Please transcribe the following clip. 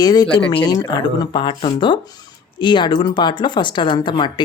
ఏదైతే మెయిన్ అడుగున పార్ట్ ఉందో ఈ అడుగున పార్ట్లో ఫస్ట్ అదంతా మట్టి.